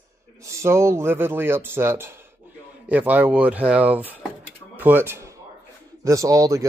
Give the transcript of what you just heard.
so lividly upset if I would have put this all together.